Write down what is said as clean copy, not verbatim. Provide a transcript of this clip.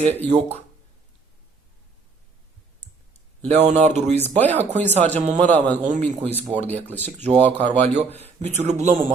Yok. Leonardo Ruiz bayağı coins harcamama rağmen 10.000 coins bu arada yaklaşık. Joao Carvalho bir türlü bulamamak.